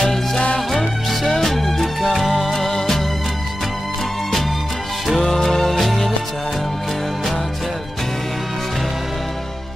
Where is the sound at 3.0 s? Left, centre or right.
Centre.